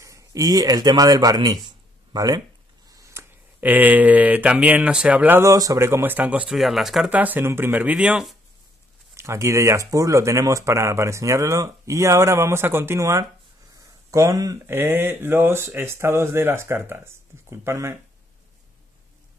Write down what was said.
Y el tema del barniz, ¿vale? También os he hablado sobre cómo están construidas las cartas en un primer vídeo. Aquí de Jashpur lo tenemos para enseñarlo. Y ahora vamos a continuar con los estados de las cartas. Disculpadme.